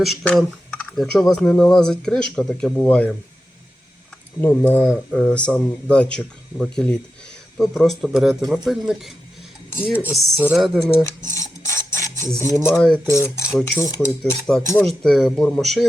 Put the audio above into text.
Кришка. Якщо у вас не налазить кришка, таке буває, ну, на сам датчик бакеліт, то просто берете напильник і зсередини знімаєте, прочухуєте ось так. Можете бурмашину.